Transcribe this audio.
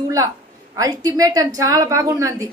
Ultimate అని చాలా బాగున్నది.